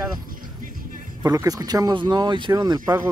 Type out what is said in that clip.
Por lo que escuchamos, no hicieron el pago.